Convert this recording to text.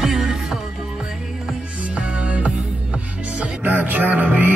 Not tryna be.